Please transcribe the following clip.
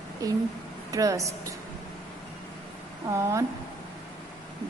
Interest on.